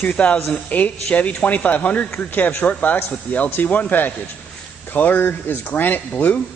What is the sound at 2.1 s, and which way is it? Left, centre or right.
Speech, left.